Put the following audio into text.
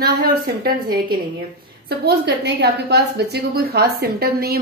है और सिम्टम्स है कि नहीं है। सपोज करते हैं कि आपके पास बच्चे को कोई खास सिम्टम नहीं है।